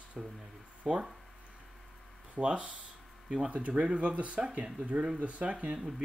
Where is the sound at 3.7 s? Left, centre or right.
Right.